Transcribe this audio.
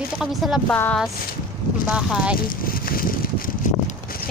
Dito kami sa labas ng bahay.